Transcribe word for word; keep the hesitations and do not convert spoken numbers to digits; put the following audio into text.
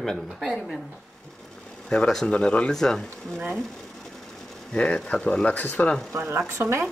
Περιμένουμε. Περιμένουμε. Έβρασε το νερό, Λίτσα. Ναι. Ε, θα το αλλάξεις τώρα. Το αλλάξουμε.